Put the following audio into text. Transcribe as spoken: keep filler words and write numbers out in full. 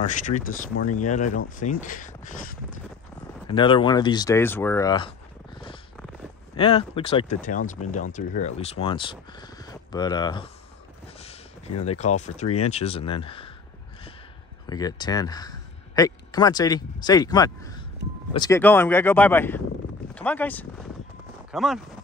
Our street this morning yet, I don't think. Another one of these days where, uh, yeah, looks like the town's been down through here at least once. But, uh, you know, they call for three inches and then we get ten. Hey, come on, Sadie. Sadie, come on. Let's get going. We gotta go bye-bye. Come on, guys. Come on.